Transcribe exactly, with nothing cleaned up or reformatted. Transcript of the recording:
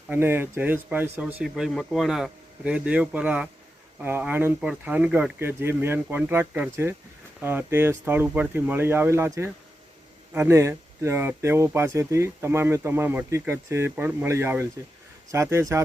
અને જયેશભાઈ સવસીભાઈ મકવાણા રે દેવપરા અ, આણંદ પર થાનગઢ કે જે મેન કોન્ટ્રાક્ટર છે અ, તે સ્થળ ઉપરથી મળી આવેલા છે અને અ, તેઓ પાસેથી તમામે તમામ હકીકત છે એ પણ મળી આવેલ છે. સાથે સાથે.